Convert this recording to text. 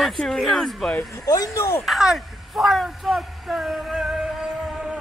Look who it is, mate. I know. Hey, fire truck!